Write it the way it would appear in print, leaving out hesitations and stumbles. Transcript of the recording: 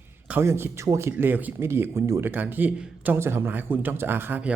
เขายังคิดชั่วคิดเลวคิดไม่ดีกับคุณอยู่โดยการที่จ้องจะทำร้ายคุณจ้องจะอาฆาตพยา